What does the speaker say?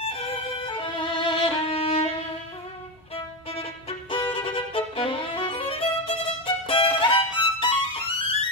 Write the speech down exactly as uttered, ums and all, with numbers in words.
(no speech)